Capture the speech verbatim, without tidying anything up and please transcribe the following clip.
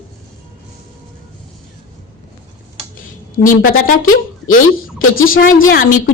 নিম পাতাটাকে এই কেচির সাহায্যে আমি।